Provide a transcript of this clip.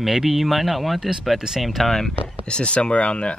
Maybe you might not want this, but at the same time, this is somewhere on the